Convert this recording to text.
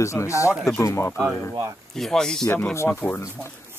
Business, the boom operator. Yes. Yet most important.